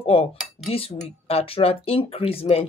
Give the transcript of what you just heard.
All, this will attract increasement.